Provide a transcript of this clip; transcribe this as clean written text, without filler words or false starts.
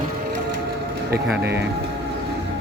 এখানে।